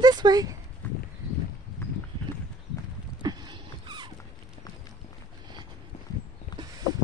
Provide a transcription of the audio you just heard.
This way.